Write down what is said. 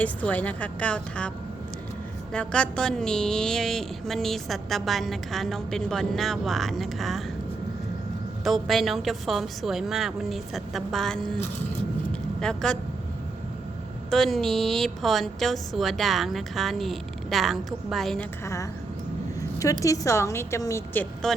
สวยนะคะ9ทับ แล้วก็ต้นนี้มณีสัตบันนะคะ น้องเป็นบอลหน้าหวานนะคะ โตไปน้องจะฟอร์มสวยมากมณีสัตบัน แล้วก็ ต้นนี้พรเจ้าสัวด่างนะคะนี่ด่างทุกใบนะคะ ชุดที่สองนี่จะมี7ต้น